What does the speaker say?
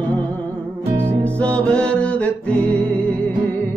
Sin saber de ti.